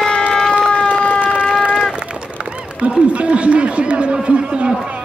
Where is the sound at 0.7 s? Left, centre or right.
Left.